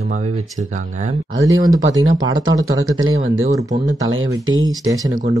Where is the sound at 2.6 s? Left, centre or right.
Right.